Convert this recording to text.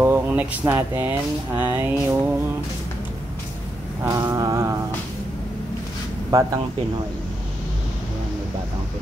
Ang next natin ay yung Batang Pinoy. Ayan, may Batang Pinoy.